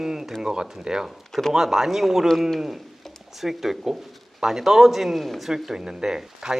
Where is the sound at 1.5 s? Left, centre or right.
Centre.